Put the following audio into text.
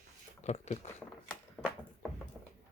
Taktık.